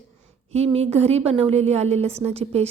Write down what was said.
ही मी घरी बनवलेली आले लसणाची पेस्ट.